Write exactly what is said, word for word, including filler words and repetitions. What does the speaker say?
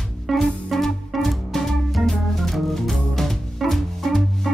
(no speech)